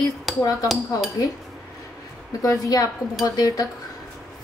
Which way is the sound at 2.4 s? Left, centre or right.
Left.